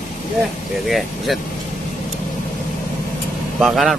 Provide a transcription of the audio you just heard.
Sige, sige. Proceed. Baka na.